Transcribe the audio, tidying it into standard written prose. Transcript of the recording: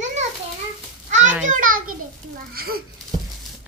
होते हैं ना, आज उड़ा के देखूंगा।